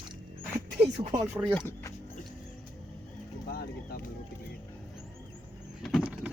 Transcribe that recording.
Ate, sukuan ko riyon. Balik kita melupik lagi.